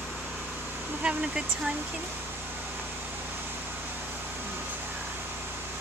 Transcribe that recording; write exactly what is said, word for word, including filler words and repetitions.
You having a good time, kitty? Yeah.